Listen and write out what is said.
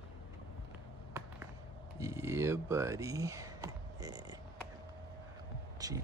Yeah, buddy.